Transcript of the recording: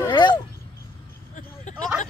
Hiểu.